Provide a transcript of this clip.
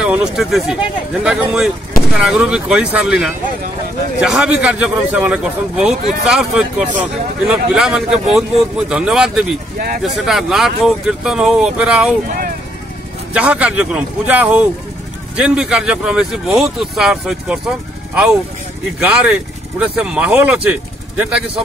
ଅନୁଷ୍ଠିତ ହେସି, ଯେନ୍ଟାକି ମୁଇଁ ତାର ଆଗରୁ ବି କହି ସାରିଲି ନା, ଯାହା ବି କାର୍ଯ୍ୟକ୍ରମ ସେମାନେ କରସନ୍, ବହୁତ ଉତ୍ସାହ ସହିତ କରସନ୍। ଇନର ପିଲାମାନକେ ବହୁତ ବହୁତ ମୁଇଁ ଧନ୍ୟବାଦ ଦେବି ଯେ ସେଟା ନାଟ ହଉ, କୀର୍ତ୍ତନ ହଉ, ଅପେରା ହଉ, ଯାହା କାର୍ଯ୍ୟକ୍ରମ, ପୂଜା ହଉ, ଯେନ୍ ବି କାର୍ଯ୍ୟକ୍ରମ ହେସି, ବହୁତ ଉତ୍ସାହର ସହିତ କରସନ୍। ଆଉ ଇ ଗାଁରେ ଗୋଟେ ସେ ମାହୋଲ ଅଛେ, ଯେନ୍ଟା କି।